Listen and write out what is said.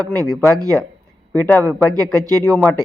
વિભાગીય, પેટા વિભાગીય કચેરીઓ માટે.